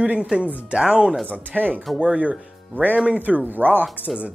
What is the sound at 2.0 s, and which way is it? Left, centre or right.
Speech, right.